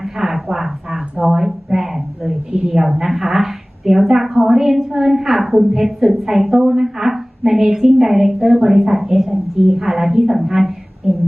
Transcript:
ค่ะกว่า 300 แบรนด์เลยทีเดียวนะคะ เดี๋ยวจะขอเรียนเชิญค่ะ คุณเพชรศึกไซโต้นะคะ Managing Director บริษัท H&G ค่ะ และที่สำคัญเป็น